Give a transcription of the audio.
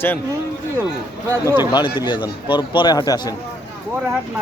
বাড়িতে নিয়ে যান, পরে হাটে আসেন। পরে হাট।